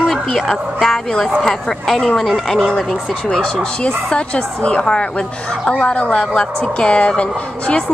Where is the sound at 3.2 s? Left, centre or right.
Centre.